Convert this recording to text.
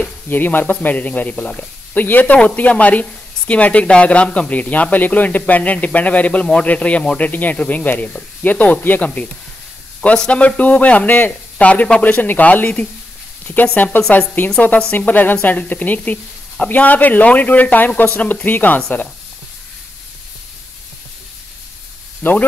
ये भी हमारे पास मेडिएटिंग वेरिएबल आ गया। तो ये तो होती है हमारी schematic diagram complete. यहाँ पे लिख लो independent, dependent variable, moderator या मॉडरेटिंग या इंटरव्यूइंग वेरिएबल, ये तो होती है complete. Question number 2 में हमने टारगेट पॉपुलेशन निकाल ली थी, ठीक है, सैंपल साइज 300 था, simple random sampling technique थी। अब यहाँ पे longitudinal time question number 3 का आंसर है। लॉन्गिट्यूडनल।